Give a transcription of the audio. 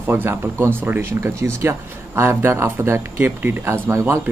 For example, consolidation का चीज़ किया, I have that after that kept it as my wallpaper.